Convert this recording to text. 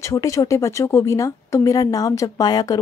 छोटे छोटे बच्चों को भी ना तुम मेरा नाम जपवाया करो।